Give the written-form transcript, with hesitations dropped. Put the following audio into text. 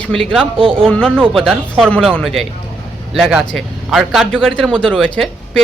Milligram ও অন্যান্য উপাদান formula অনুযায়ী লেখা আছে। আর কার্যকারিতার মধ্যে রয়েছে।